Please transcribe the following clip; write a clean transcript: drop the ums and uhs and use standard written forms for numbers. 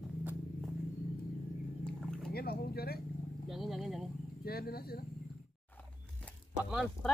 Ingin langsung jare. Jangan, jangan, jangan. Jadi nasi. Pak Man.